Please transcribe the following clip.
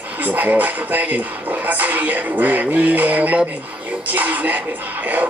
The fuck? Put my city everywhere. We am mapping. You kitties napping. L.